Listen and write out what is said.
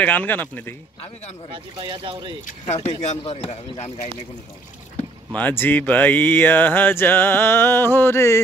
গান গান আপনি দেখি। আমি গান পারি, আমি গান পারি না, আমি গান গাই না কোনো সময়। মাঝি বাইয়া যাও রে।